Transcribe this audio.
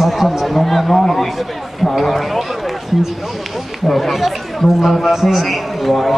Nummer 9, Karen Nummer 10, Ryan.